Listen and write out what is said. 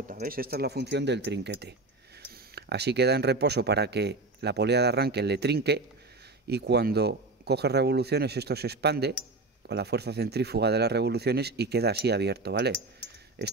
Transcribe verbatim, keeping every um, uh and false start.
¿Veis? Esta es la función del trinquete. Así queda en reposo para que la polea de arranque le trinque y cuando coge revoluciones esto se expande con la fuerza centrífuga de las revoluciones y queda así abierto, ¿vale?